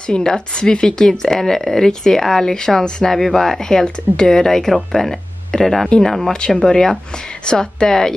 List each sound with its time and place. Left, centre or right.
0.0 s speech: centre